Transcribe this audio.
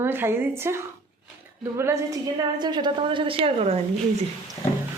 খাইয়ে দিচ্ছে। দুপুরবেলা যে চিকেনটা বানিয়েছিলাম সেটা তোমাদের সাথে শেয়ার করা হয়নি। এই যে।